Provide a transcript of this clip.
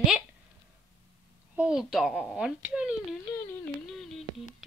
Hold on.